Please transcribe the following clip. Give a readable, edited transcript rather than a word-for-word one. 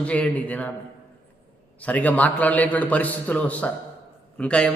చేయండి ఈ దినాన్ని. సరిగా మాట్లాడలేటువంటి పరిస్థితులు వస్తారు. ఇంకా.